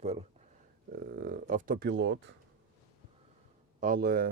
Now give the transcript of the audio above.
Автопілот. Але